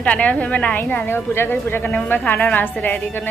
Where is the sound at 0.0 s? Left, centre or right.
Centre.